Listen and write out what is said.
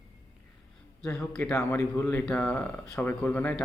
যাই হোক, এটা আমারই ভুল, এটা সবাই করবে না, এটা।